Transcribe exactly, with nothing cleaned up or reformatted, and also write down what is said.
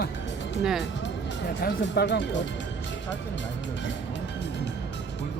네. 네, 단순 빨간 꽃.